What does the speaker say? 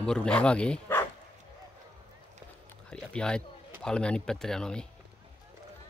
බොරු නෑ වගේ. හරි, අපි ආයෙත් පාලමේ අනිත් පැත්තට යනවා මේ.